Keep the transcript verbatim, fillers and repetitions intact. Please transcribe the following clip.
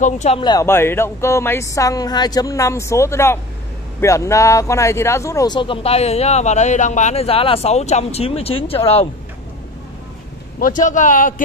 Không trăm lẻ bảy, động cơ máy xăng hai chấm năm, số tự động. Biển uh, con này thì đã rút hồ sơ cầm tay rồi nhá. Và đây đang bán với giá là sáu trăm chín mươi chín triệu đồng. Một chiếc uh,